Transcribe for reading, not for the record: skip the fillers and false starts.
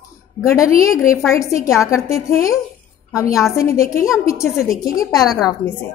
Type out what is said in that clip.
गडरिये graphite से क्या करते थे? हम यहाँ से नहीं देखेंगे, हम पीछे से देखेंगे पैराग्राफ में से।